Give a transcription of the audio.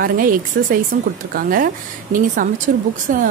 பாருங்கள், எக்ஸசைஸும் கொடுத்துருக்காங்க. நீங்கள் சமச்சீர் புக்ஸ்.